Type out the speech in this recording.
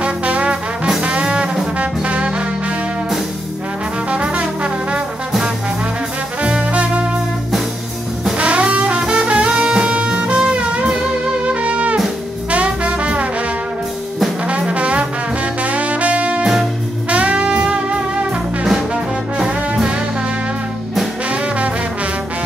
(no speech)